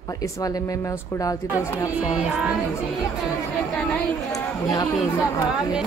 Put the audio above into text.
और इस वाले में मैं उसको डालती तो उसमें आप सॉन्ग उसमें नहीं सुन पाते। यहाँ पे हो रही है आरती अभी।